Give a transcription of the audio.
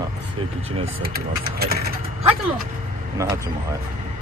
正吉のやつ先ます。はい。 8も。 8も、はい。